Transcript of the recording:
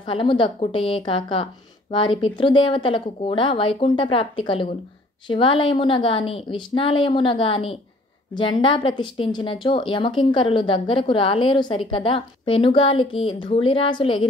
ఫలము దక్కుటయే కాక వారి పితృదేవతలకు కూడా వైకుంఠ ప్రాప్తి కలుగును. శివాలయమున గాని విష్ణాలయమున గాని జెండా ప్రతిష్ఠించినచో యమకింకరులు దగ్గరకు రాలేరు సరికదా పెనుగాలికి ధూళిరాసులు.